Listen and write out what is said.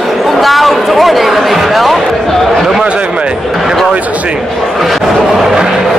Om daarover te oordelen, weet je wel. Loop maar eens even mee. Ik heb al iets gezien.